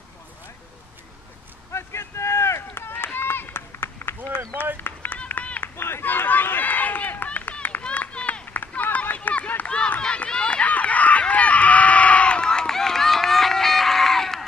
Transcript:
Let's get there! Go ahead, Mike. Mike, Mike, Mike! Come on, Mikey, catch up!